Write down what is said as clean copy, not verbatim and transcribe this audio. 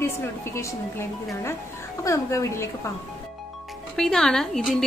Notification നിങ്ങൾക്ക് ലഭിക്കുന്നതാണ്. അപ്പോൾ നമുക്ക് വീഡിയോയിലേക്ക് പോകാം. അപ്പോൾ ഇതാണ് ഇതിന്റെ.